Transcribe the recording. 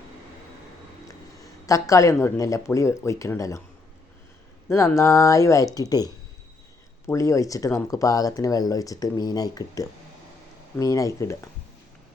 തക്കാളി ഒന്നും ഇടുന്നില്ല, പുളി ഒഴിക്കണുണ്ടല്ലോ. ഇത് നന്നായി വഴറ്റിയിട്ടേ പുളി ഒഴിച്ചിട്ട് നമുക്ക് പാകത്തിന് വെള്ളം ഒഴിച്ചിട്ട് മീനായിക്കിടുക.